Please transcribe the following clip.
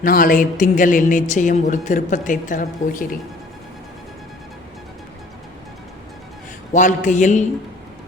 நாளை திங்களில் நிச்சயம் ஒரு திருப்பத்தை தரப்போகிறேன். வாழ்க்கையில்.